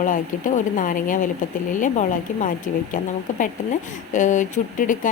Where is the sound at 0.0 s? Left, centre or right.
Left.